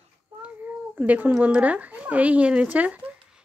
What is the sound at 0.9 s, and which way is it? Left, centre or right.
Speech, right.